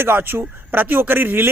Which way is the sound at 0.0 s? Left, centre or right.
Right.